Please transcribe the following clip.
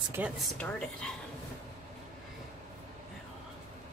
Let's get started.